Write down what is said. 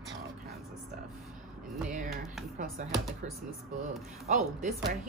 All kinds of stuff in there. And plus I have the Christmas book. Oh, this right